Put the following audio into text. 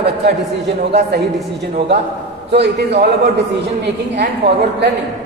अच्छा डिसीजन होगा, सही डिसीजन होगा। So it is all about decision making and forward planning.